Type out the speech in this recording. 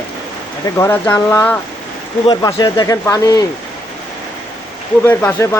এটা ঘরের জানলা, পূবের পাশে দেখেন পানি, পূবের পাশে।